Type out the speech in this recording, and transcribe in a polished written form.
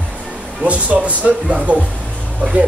Once you start to slip, you gotta go again.